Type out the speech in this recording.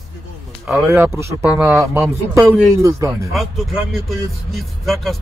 Ale ja, proszę pana, mam zupełnie inne zdanie. A to dla mnie to jest nic, zakaz.